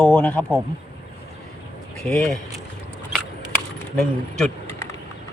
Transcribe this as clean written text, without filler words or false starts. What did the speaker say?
นะครับผม โอเค 1.